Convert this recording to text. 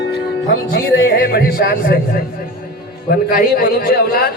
हम जी रहे हैं बड़ी शान से, पण काही मनूची औलाद.